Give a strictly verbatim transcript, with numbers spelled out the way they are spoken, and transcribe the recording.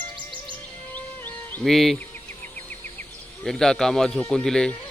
मी एकदा कामात झोकून दिले.